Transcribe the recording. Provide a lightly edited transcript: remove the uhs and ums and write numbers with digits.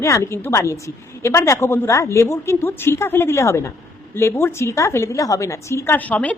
আমি কিন্তু বানিয়েছি। এবার দেখো বন্ধুরা, লেবুর কিন্তু ছিলকা ফেলে দিলে হবে না, লেবুর ছিলকা ফেলে দিলে হবে না, ছিলকার সমেত।